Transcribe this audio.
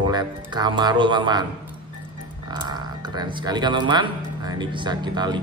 Chevrolet Camaro teman-teman. Nah, keren sekali kan teman-teman. Nah, ini bisa kita